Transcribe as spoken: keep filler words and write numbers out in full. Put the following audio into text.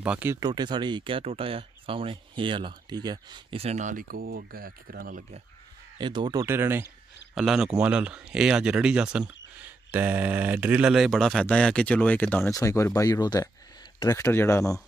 बाकी टोटे साढ़े इक है टोटा ऐ सामने एह् आह्ला, ठीक ऐ, इसने नाल इक ओह् अग्गै किकरा ना लग्गेआ। एह् दो टोटे रहने अल्लाह ने हुक्मा नाल, एह् अज्ज रड़ी जासन। ते ड्रिल आह्ले बड़ा फायदा ऐ कि चलो इक दाने तुस इक बारी बाही ओड़ो ते ट्रैक्टर जेह्ड़ा ना।